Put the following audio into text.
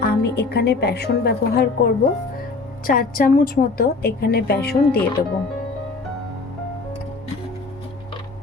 আমি এখানে বেসন ব্যবহার করব, 4 চামচ মতো এখানে বেসন দিয়ে দেবো।